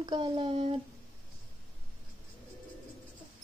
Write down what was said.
Colour.